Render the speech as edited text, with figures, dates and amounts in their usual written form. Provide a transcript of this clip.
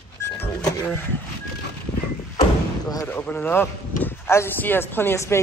Here. Go ahead and open it up. As you see, it has plenty of space.